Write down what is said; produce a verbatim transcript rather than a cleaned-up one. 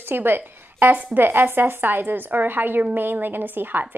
Too, but S, the S S sizes are how you're mainly gonna see hot